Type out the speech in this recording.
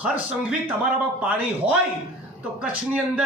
હર્ષ સંઘવી, તમારામાં પાણી હોય તો કચ્છની અંદર.